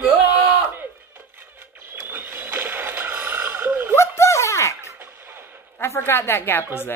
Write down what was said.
What the heck? I forgot that gap was there.